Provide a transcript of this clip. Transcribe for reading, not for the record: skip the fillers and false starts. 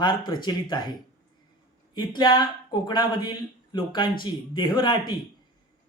फार प्रचलित आहे. इथल्या कोकणामधील लोकांची देहराटी.